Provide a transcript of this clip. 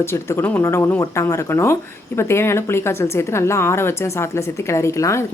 வச்சு எடுத்துக்கணும். ஒன்றோட ஒன்று ஒட்டாமல் இருக்கணும். இப்போ தேவையான புளிக்காய்ச்சல் சேர்த்து நல்லா ஆற வச்சு சாதத்தில் சேர்த்து கிளறிக்கலாம். இதுக்கு.